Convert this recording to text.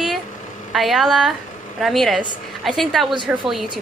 Ayala Ramirez. I think that was her full YouTube.